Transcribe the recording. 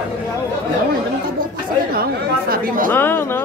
Não, ainda não tá boa passada não. Não sabia mais. Não.